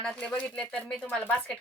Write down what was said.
कानातले बघितले तर मी तुम्हाला बास्केट.